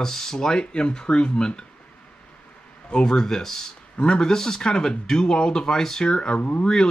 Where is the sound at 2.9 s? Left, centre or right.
Left.